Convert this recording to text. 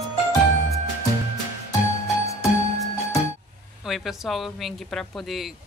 Oi pessoal, eu vim aqui para poder